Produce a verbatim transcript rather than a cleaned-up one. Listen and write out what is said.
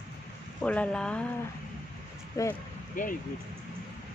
Oh là là. Wait. Very good.